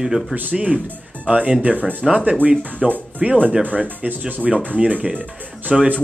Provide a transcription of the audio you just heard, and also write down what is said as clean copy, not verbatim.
Of perceived indifference. Not that we don't feel indifferent, it's just that we don't communicate it. So it's